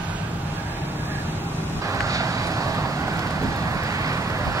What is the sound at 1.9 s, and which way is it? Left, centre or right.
Vehicle, right.